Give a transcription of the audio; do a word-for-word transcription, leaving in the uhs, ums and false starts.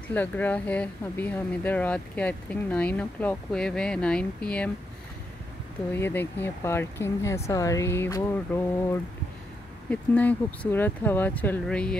लग रहा है। अभी हम इधर रात के I think nine O clock हुए हुए हैं, nine P M. तो ये देखिए, पार्किंग है सारी, वो रोड, इतना ही खूबसूरत हवा चल रही है।